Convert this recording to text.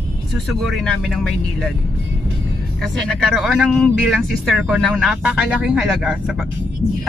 Susugurin namin ng Maynilad. Kasi nagkaroon ng bilang sister ko ng napakalaking halaga sa